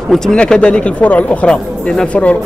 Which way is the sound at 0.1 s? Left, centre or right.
Centre.